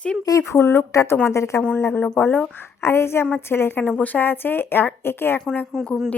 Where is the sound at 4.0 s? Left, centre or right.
Left.